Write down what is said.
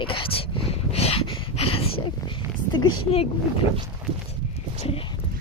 Biegać. Raz się z tego śniegu wydrożnić.